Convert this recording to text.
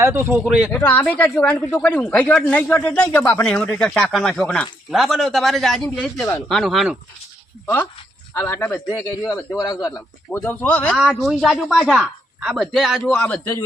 આવ્યો તો છોકરો એક. એ તો આમે જ જો કારણ કે તું કરી ઊંઘાઈ ગયો તો નહીં ગયો તો નહીં ગયો બાપને એમ તો શાકરમાં છોકરા. ના, પણ તમારે જાજીને બેસી જ લેવાનું. હાનું હાનું. હો, આ આટલા બધે કેરીઓ, આ બધે રાખજો આટલા. હું જાઉં છું હો હવે. આ જોઈ જાજો પાછા. આ બધે, આ જો, આ બધે.